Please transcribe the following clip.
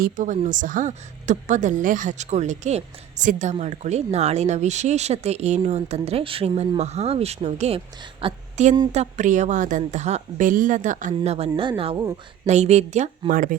ದೀಪವನ್ನು ಸಹ ತುಪ್ಪದಲ್ಲೇ ಹಚ್ಕೊಳ್ಳಿಕ್ಕೆ ಸಿದ್ಧ ಮಾಡ್ಕೊಳ್ಳಿ. ನಾಳಿನ ವಿಶೇಷತೆ ಏನು ಅಂತಂದರೆ, ಶ್ರೀಮನ್ ಮಹಾವಿಷ್ಣುವಿಗೆ ಅತ್ಯಂತ ಪ್ರಿಯವಾದಂತಹ ಬೆಲ್ಲದ ಅನ್ನವನ್ನು ನಾವು ನೈವೇದ್ಯ ಮಾಡಬೇಕು.